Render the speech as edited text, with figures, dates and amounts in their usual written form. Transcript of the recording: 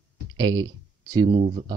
A to move.